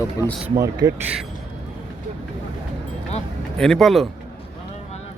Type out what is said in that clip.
Bulls market. ఎన్ని పాలు?